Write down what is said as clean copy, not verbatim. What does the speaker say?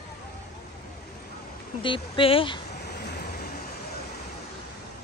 द्वीप पे।